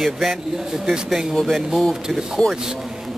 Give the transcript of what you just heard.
Event that this thing will then move to the courts.